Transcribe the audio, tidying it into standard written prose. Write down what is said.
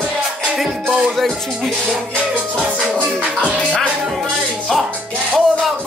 50 bowls every 2 weeks, nigga. Whole lot.